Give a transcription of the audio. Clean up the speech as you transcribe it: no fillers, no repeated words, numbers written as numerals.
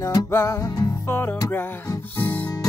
About photographs.